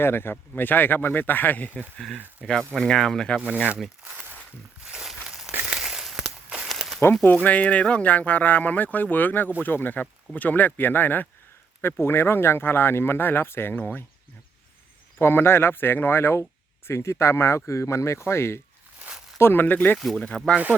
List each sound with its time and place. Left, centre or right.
0.0 s speech: left
2.4 s speech: centre
3.5 s speech: right
4.0 s a sound: right
4.9 s a sound: centre
7.4 s speech: left
12.0 s speech: left
15.2 s speech: left
18.9 s a sound: centre
19.4 s speech: left
20.1 s speech: centre